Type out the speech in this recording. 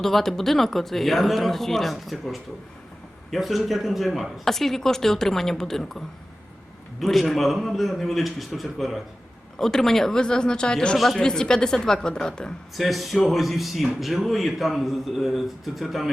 Будувати будинок, от, і Я не отримати цю ділянку. рахував, скільки це коштувало. Я все життя тим займаюся. А скільки коштує утримання будинку? Рік. Дуже мало, воно буде невеличкий, 150 квадратів. Утримання, ви зазначаєте, що у вас 252 квадрати. Це з всього зі всім. Жилої там, це там.